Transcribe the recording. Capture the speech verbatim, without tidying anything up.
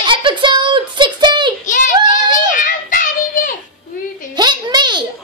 Episode sixteen! Yeah, we are fighting this! Hit me!